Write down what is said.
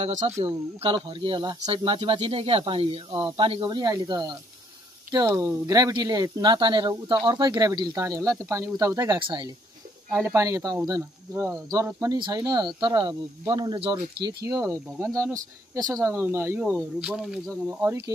छ, त्यो उकालो फर्कियो होला सायद, माथि माथि नै क्या पानी। पानीको पनि अहिले त त्यो ग्राभिटीले नतानेर उता अर्कै ग्राभिटीले तान्यो होला, त्यो पानी उता उतै गएको छ। अहिले पानी यता आउँदैन र जरुरत पनि छैन। तर अब बनाउने जरुरत के थियो भगवान् जानोस्। यसो जग्गामा योहरू बनाउने जग्गामा अरू केही।